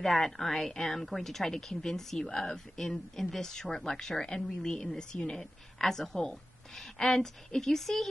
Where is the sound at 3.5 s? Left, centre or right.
Centre.